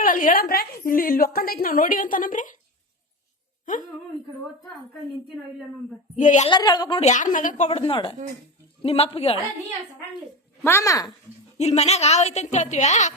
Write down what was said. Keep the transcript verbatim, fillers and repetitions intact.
ಅಲ್ಲಿ ಹೇಳಂಬ್ರೆ, ಇಲ್ಲಿ ಇಲ್ಲಿ ಒಕ್ಕಂದೈತಿ, ನಾವ್ ನೋಡಿ ಅಂತ ನಮ್ರೆ. ಈ ಕಡೆ ಹೋತ ಅದಕ್ಕ ನಿಂತಿನೋ ಇಲ್ಲ ನಮ್ದು. ಎಲ್ಲಾರು ಹೇಳ್ಬೇಕು ನೋಡಿ, ಯಾರು ನಗಕ್ ಹೋಗ್ಬಾರ್ದು ನೋಡು. ನಿಮ್ಮ ಅಪ್ಪಗೆ ಹೇಳ. ಮಾಮ, ಇಲ್ಲಿ ಮನ್ಯಾಗ ಆವೈತೆ ಅಂತ ಹೇಳ್ತೀವ.